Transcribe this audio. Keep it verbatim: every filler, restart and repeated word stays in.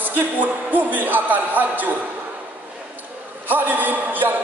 Meskipun bumi akan hancur. Hadirin yang